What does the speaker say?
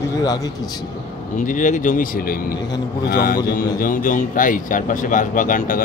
মন্দিরের আগে কি ছিল? মন্দিরের আগে জমি ছিল এমনি। এখানে পুরো জঙ্গল। জঙ্গল প্রায় চারপাশে বাঁশবাগান টাগান।